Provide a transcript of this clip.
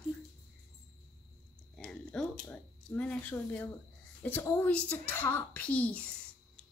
And oh, I might actually be able. It's always the top piece.